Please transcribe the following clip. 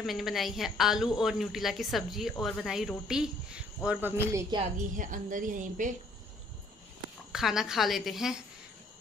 मैंने बनाई है आलू और न्यूटेला की सब्जी और बनाई रोटी, और मम्मी लेके आ गई है अंदर, यहीं पे खाना खा लेते हैं।